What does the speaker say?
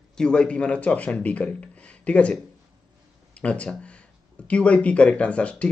Q by P মানে হচ্ছে option D correct, ঠিক আছে। আচ্ছা, Q by P correct answer, ঠিক।